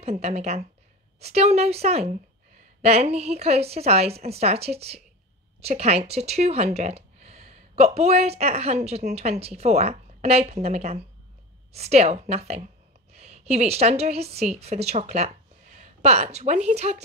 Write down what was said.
Opened them again. Still no sign. Then he closed his eyes and started to count to 200. Got bored at 124 and opened them again. Still nothing. He reached under his seat for the chocolate, but when he tugged